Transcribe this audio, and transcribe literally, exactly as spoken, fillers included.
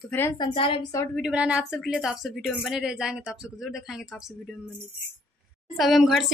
तो फ्रेंड्स हम चाह रहे हैं अभी शॉर्ट वीडियो बनाना आप सबके लिए, तो आप सब वीडियो में बने रह जाएंगे तो आप सबको जरूर दिखाएंगे, तो आप सब वीडियो में बने रहिए। अभी हम घर से।